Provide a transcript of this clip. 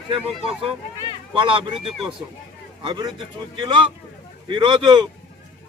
సంక్షేమం కోసం, వాళ్ళ అభివృద్ధి కోసం, అభివృద్ధి సూచిలో ఈరోజు.